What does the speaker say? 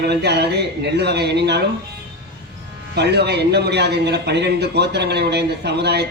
வந்து அதாவது நெல் வகை எண்ணினாலும் பல்லு வகை எண்ண முடியாதுங்கிற 12 கோத்திரங்களை உடைய இந்த சமுதாய.